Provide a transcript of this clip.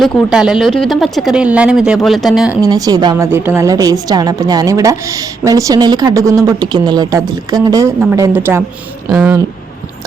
കൂട്ടാലല്ലോ. ഒരുവിധം പച്ചക്കറി എല്ലാവരും ഇതേപോലെ തന്നെ ഇങ്ങനെ ചെയ്താൽ മതി കേട്ടോ, നല്ല ടേസ്റ്റാണ്. അപ്പോൾ ഞാനിവിടെ വെളിച്ചെണ്ണയിൽ കടുകൊന്നും പൊട്ടിക്കുന്നില്ല കേട്ടോ. അതിലേക്ക് അങ്ങോട്ട് നമ്മുടെ എന്തുട്ടാ.